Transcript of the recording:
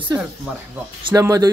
الف مرحبا. شنو هما هادو؟